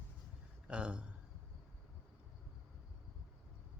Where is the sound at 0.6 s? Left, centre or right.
Centre.